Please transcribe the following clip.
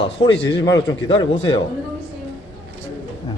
소리 지르지 말고 좀 기다려 보세요.